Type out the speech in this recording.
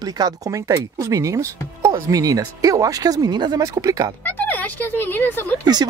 Complicado, comenta aí. Os meninos ou as meninas? Eu acho que as meninas é mais complicado. Eu também acho que as meninas são muito E se